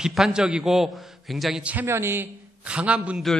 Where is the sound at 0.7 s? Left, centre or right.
Centre.